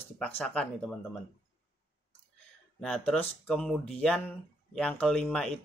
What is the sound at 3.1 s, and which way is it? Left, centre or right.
Speech, centre.